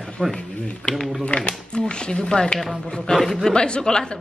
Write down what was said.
Θα πάει, ναι, κρέμα πορτοκάλι. Όχι, δεν πάει κρέμα πορτοκάλι, γιατί δεν πάει σοκολάτα.